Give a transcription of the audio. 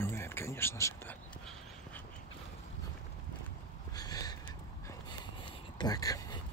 Нет, конечно же, да. Так.